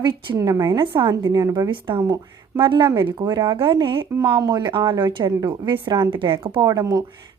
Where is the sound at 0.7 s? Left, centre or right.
Right.